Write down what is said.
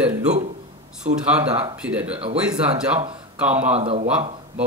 လို့ဆိုထားတာဖြစ်တဲ့အတွက် အဝိဇ္ဇာကြောင့် ကာမတဝဘ